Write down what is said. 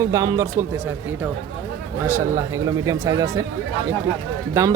দাম দর চলতেছে আর কি। এটাও মাশাআল্লাহ, এগুলো মিডিয়াম সাইজ আছে, একটু দাম।